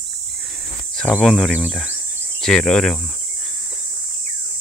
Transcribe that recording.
4번 홀입니다. 제일 어려운.